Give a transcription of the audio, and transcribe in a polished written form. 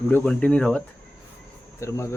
Video continue राहत. तर मग.